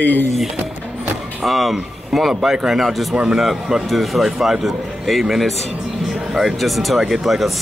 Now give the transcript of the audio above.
Hey, I'm on a bike right now, just warming up. About to do this for like 5 to 8 minutes. All right, just until I get like a